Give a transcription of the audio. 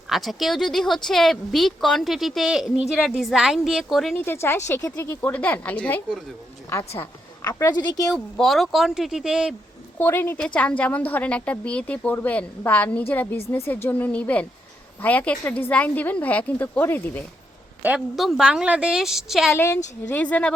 আচ্ছা, কেউ যদি হচ্ছে বিগ কোয়ান্টিটিতে নিজেরা ডিজাইন দিয়ে করে নিতে চায়, সেক্ষেত্রে কি করে দেন আলী ভাই? করে দেবো, জি। আচ্ছা, আপনারা যদি কেউ বড় কোয়ান্টিটিতে করে নিতে চান, যেমন ধরেন একটা বিয়েতে পরবেন বা নিজেরা বিজনেসের জন্য নেবেন, ভাইয়াকে একটা ডিজাইন দিবেন, ভাইয়া কিন্তু করে দিবে। একদম বাংলাদেশ চ্যালেঞ্জ রিজনেবল।